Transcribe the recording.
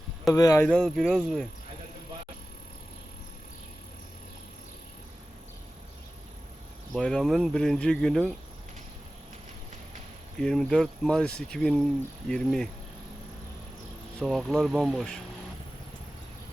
Ve Ayda pîroz be. Bayramın birinci günü 24 Mayıs 2020. Sokaklar bomboş.